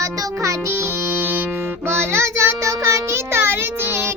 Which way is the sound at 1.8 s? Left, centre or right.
Right.